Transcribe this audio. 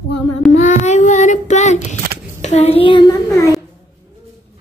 On my mind, what a body, body on my mind.